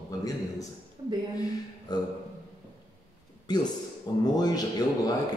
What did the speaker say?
Labdien, Ilze! Labdien! Pils un muiža ilgu laiku.